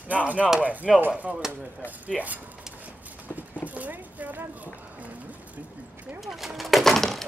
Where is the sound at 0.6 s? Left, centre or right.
Right.